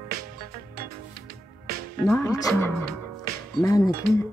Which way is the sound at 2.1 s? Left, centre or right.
Centre.